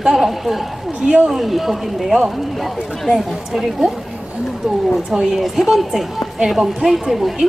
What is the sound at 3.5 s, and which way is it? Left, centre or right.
Speech, centre.